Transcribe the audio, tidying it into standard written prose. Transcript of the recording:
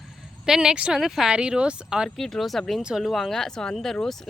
Then next வந்து fairy rose, orchid rose அப்படின்னு சொல்லுவாங்க. ஸோ அந்த ரோஸ்.